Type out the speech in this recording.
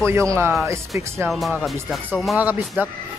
Po yung specs niya, mga kabisdak. So mga kabisdak,